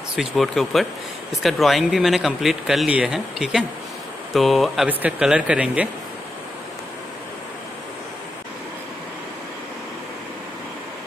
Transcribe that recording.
Switch board के ऊपर। इसका ड्राइंग भी मैंने कंप्लीट कर लिए हैं, ठीक है। तो अब इसका कलर करेंगे।